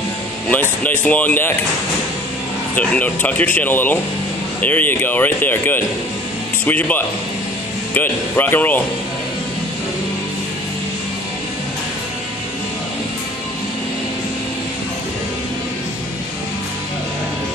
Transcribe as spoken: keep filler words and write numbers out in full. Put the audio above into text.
Nice, nice long neck. No, tuck your chin a little. There you go, right there. Good. Squeeze your butt. Good. Rock and roll.